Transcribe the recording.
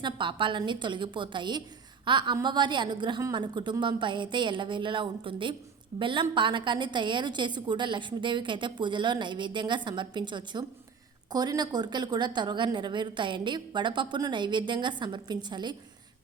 పాపాలన్నీ తొలగిపోతాయి. ఆ అమ్మవారి అనుగ్రహం మన కుటుంబంపై అయితే ఎల్లవేళలా ఉంటుంది. బెల్లం పానకాన్ని తయారు చేసి కూడా లక్ష్మీదేవికి అయితే పూజలో నైవేద్యంగా సమర్పించవచ్చు. కోరిన కోరికలు కూడా త్వరగా నెరవేరుతాయండి. వడపప్పును నైవేద్యంగా సమర్పించాలి.